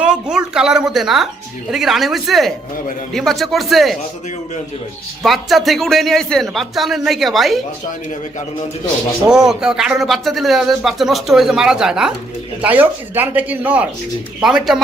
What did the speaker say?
Gold কালারের মধ্যে না? এটা কি রানিং হয়েছে? হ্যাঁ ভাই, running। ডিম বাচ্চা করছে? বাচ্চা থেকে উঠে আনছি ভাই। বাচ্চা থেকে উঠে নিয়ে আইছেন, বাচ্চা আনেন নাই কে ভাই? বাচ্চা আনি না ভাই, কার্টুন আনছি তো বাচ্চা। ও, কারণে বাচ্চা দিলে বাচ্চা নষ্ট হয়ে যায়, মারা যায় না। যাই হোক, ডানটা কি নর, বামেরটা?